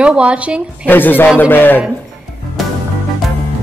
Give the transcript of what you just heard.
You're watching Pacers on Demand.